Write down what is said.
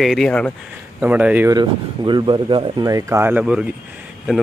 Area ആണ് നമ്മുടെ ഈ ഒരു ഗുൽബർഗ എന്ന ഈ കാലബുർഗി എന്ന്.